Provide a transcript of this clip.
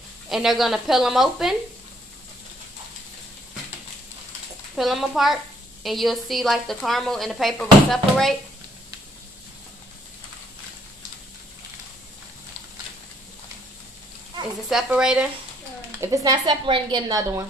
And they're going to peel them open. Peel them apart. And you'll see the caramel and the paper will separate. Is it separating? If it's not separating, get another one.